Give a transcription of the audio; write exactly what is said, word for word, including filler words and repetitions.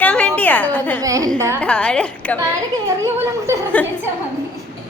വേണ്ടിയാ. ഒന്നും വേണ്ട. താഴെ ഇറക്കാൻ. താഴെ കയറിയ പോലെ അങ്ങോട്ട് ഇറങ്ങിയേച്ചാ മതി.